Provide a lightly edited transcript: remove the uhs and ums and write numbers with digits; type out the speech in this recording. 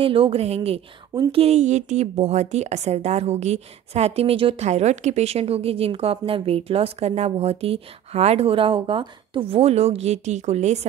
लोग रहेंगे उनके लिए ये टी बहुत ही असरदार होगी। साथ ही में जो थायराइड के पेशेंट होंगे, जिनको अपना वेट लॉस करना बहुत ही हार्ड हो रहा होगा, तो वो लोग ये टी को ले सकते।